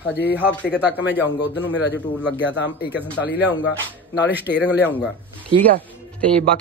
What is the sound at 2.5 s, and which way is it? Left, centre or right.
Speech, left.